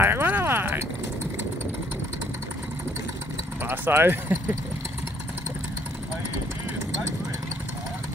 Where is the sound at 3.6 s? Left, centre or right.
Right.